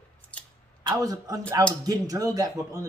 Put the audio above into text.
I was getting drugged out from up under.